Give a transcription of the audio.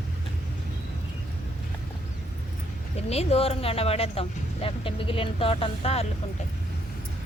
దీన్ని దూరంగా పడేద్దాం, లేకుంటే మిగిలిన తోటంతా అల్లుకుంటాయి.